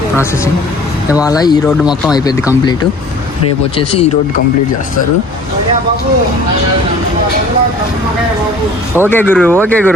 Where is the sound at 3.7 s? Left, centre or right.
Centre.